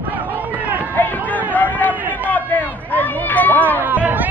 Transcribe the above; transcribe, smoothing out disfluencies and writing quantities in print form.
Hey, you good? Hurry up and get knocked down. Hey, wow.